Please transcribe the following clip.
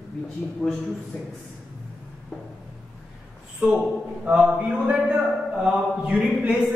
Which equals to 6. So we know that the unit place.